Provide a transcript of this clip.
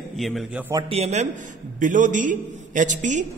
ये मिल गया 40 mm below the HP।